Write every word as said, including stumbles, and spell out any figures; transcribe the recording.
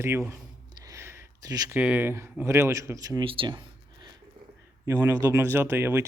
Грів трішки горілочкою в цьому місці. Його невдобно взяти, я витяг.